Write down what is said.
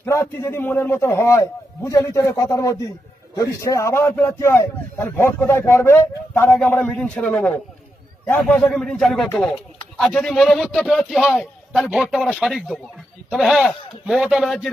প্রার্থী যদি মনের মতন হয়, বুঝে নিতে হবে কথার মধ্যে, যদি সে আবার প্রার্থী হয় তাহলে ভোট কোথায় পড়বে তার আগে আমরা মিটিং ছেড়ে নেবো, এক মাস আগে মিটিং চালু করে দেবো। আর যদি মনোমুক্ত প্রার্থী হয় তাহলে ভোটটা আমরা সঠিক দেবো। তবে হ্যাঁ, মমতা ব্যানার্জির।